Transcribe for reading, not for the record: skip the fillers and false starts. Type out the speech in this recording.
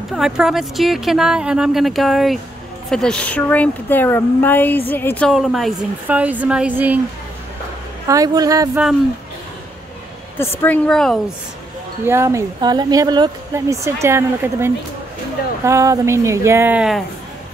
I promised you, can I? And I'm going to go for the shrimp. They're amazing. It's all amazing. Pho's amazing. I will have the spring rolls. Yummy. Oh, let me have a look. Let me sit down and look at the menu. Oh, the menu, yeah.